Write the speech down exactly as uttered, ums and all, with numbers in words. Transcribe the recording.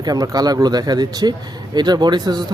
আমরা কালারগুলো দেখা দিচ্ছি। এটার বডি সাইজ।